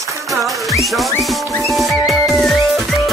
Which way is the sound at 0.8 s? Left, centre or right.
Centre.